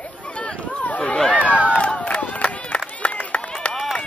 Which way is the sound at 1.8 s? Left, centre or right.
Left.